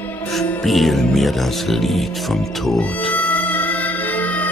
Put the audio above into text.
Spiel mir das Lied vom Tod.